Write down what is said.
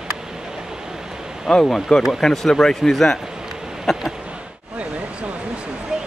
Oh my God, what kind of celebration is that? Wait a minute, someone's missing.